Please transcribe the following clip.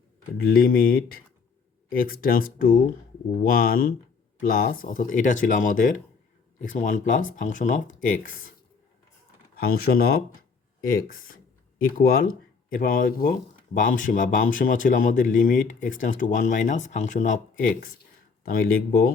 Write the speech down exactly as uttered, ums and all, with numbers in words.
Limit x tends to one plus, অর্থাৎ এটা ছিল আমাদের x one plus function of x function of x equal। এরপর আমরা লিখবো বাম সীমা। বাম সীমা ছিল আমাদের limit x tends to one minus function of x। তো আমি লিখব।